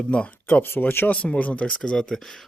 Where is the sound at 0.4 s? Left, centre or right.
Left.